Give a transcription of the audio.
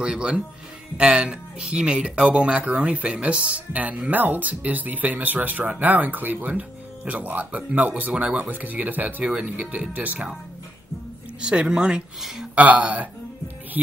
Cleveland, and he made elbow macaroni famous, and Melt is the famous restaurant now in Cleveland. There's a lot, but Melt was the one I went with because you get a tattoo and you get a discount. Saving money. He